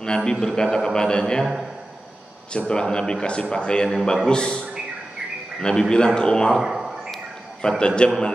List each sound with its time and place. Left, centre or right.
0.0 s a man's voice: centre
2.5 s a man's voice: centre
6.6 s a sound: centre
7.6 s a man's voice: centre